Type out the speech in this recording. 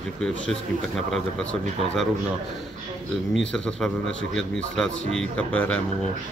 Dziękuję wszystkim tak naprawdę pracownikom zarówno Ministerstwa Spraw Wewnętrznych i Administracji, KPRM-u,